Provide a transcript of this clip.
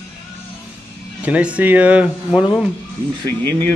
Can I see one of them? You can see any.